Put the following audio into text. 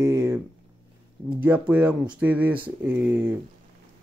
Ya puedan ustedes.